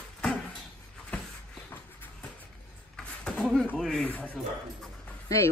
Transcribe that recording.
哎。